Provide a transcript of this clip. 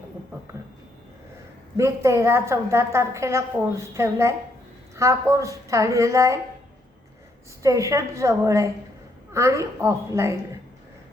उपक्रम. मी 13-14 तारखेला कोर्स ठेवला आहे. हा कोर्स ठाण्याला आहे, स्टेशनजवळ आहे आणि ऑफलाईन आहे.